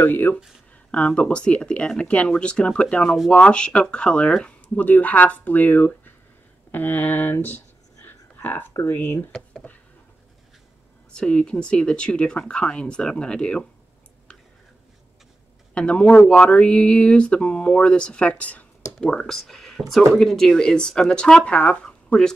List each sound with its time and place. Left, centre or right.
0.0 s speech: left
0.9 s speech: left
4.7 s speech: left
8.4 s speech: left
9.6 s a sound: left
11.1 s speech: left
15.7 s speech: left
18.9 s speech: centre
21.8 s a sound: centre